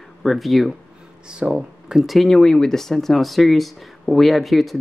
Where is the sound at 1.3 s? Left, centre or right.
Centre.